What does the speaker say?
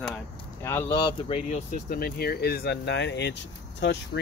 And I love the radio system in here. It is a 9-inch touchscreen.